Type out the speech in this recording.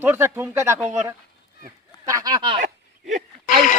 थोडसा ठुमका दाखव बरं.